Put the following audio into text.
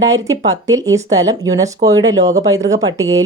2010 ഈ സ്ഥലം യുനെസ്കോയുടെ ലോക പൈതൃക പട്ടികയിൽ.